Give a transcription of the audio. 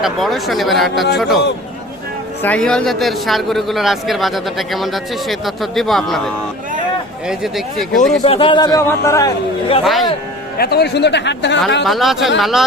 বড়, শনিবারে হাটটা ছোট। শাহিওয়াল জাতের ষাঁড় গরুগুলোর আজকের বাজার দরটা কেমন যাচ্ছে সেই তথ্য দিব আপনাদের। এই যে দেখছি এখান থেকে শুরু করতে চাই। ভাই এত বড় সুন্দর একটা হাট দেখা। ভালো আছেন? ভালো।